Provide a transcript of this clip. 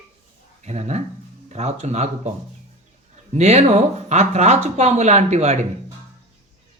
ఏనా త్రాచు నాగుపాము. నేను ఆ త్రాచుపాము లాంటి వాడిని.